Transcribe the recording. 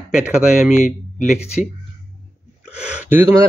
Pad খাতায় আমি লিখছি। যদি তোমাদের